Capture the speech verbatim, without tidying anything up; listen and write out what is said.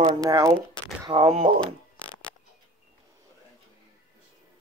On now, come on.